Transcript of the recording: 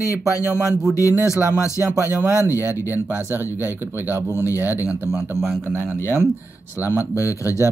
Pak Nyoman Budine, selamat siang Pak Nyoman ya, di Denpasar juga ikut bergabung nih ya dengan tembang-tembang kenangan ya. Selamat bekerja.